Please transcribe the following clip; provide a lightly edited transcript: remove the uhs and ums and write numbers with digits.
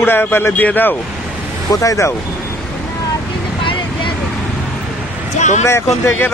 কুড়ায় পেলে দিয়ে দাও। কোথায় দাও? তোমরা এখন থেকে?